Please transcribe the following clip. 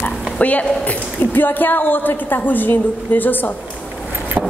E pior que é a outra que tá rugindo, veja só.